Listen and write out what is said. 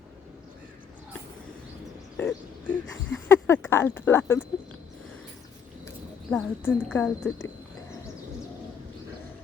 కాలుతో లాగుతుంది కాలుతోటి.